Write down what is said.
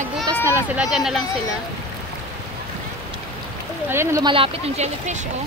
Nagbutas na lang sila. Diyan na lang sila. Ayan, lumalapit yung jellyfish, oh.